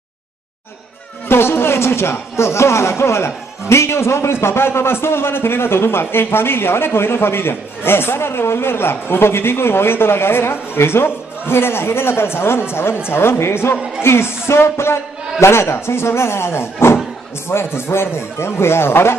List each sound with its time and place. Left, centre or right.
1.3 s speech: left